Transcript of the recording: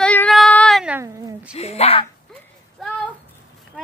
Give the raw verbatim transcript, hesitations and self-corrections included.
No, you're not. No, I'm just kidding. So.